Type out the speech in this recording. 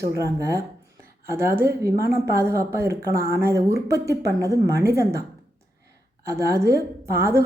சொல்கிறாங்க. அதாவது விமானம் பாதுகாப்பாக இருக்கலாம், ஆனால் இதை உற்பத்தி பண்ணது மனிதன் தான். அதாவது.